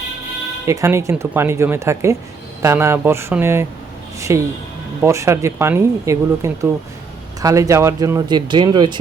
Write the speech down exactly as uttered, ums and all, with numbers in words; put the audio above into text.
এখানেই কিন্তু পানি জমে থাকে। টানা বর্ষণে সেই বর্ষার যে পানি, এগুলো কিন্তু খালে যাওয়ার জন্য যে ড্রেন রয়েছে।